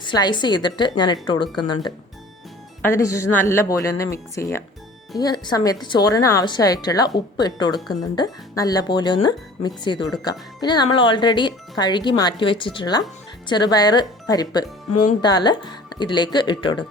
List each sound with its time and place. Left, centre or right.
0.0 s speech: centre